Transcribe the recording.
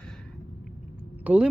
Коли